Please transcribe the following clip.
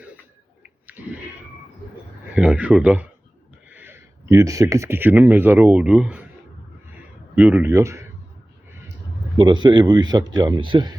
Yani şurada 7-8 kişinin mezarı olduğu görülüyor. Burası Ebu İshak Camisi.